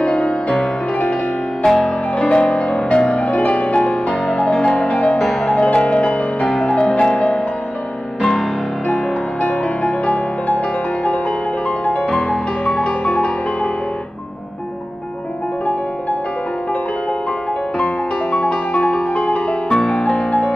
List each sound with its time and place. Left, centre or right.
0.0 s music: left
1.6 s music: centre
2.1 s music: left
5.1 s music: centre
5.6 s music: centre
6.4 s music: centre
9.4 s music: left
11.8 s music: left
17.7 s music: left